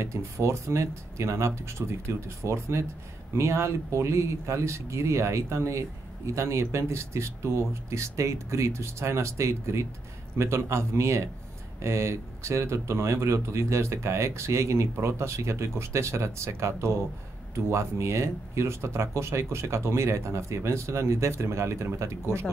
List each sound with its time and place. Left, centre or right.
0.0 s speech: right